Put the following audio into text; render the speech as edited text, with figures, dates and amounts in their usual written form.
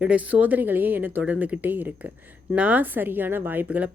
என்னுடைய சோதனைகளையும் என்னை தொடர்ந்துக்கிட்டே இருக்குது. நான் சரியான வாய்ப்புகளை.